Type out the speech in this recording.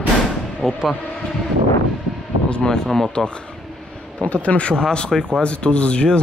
Opa. Os moleques na motoca. Então tá tendo churrasco aí quase todos os dias,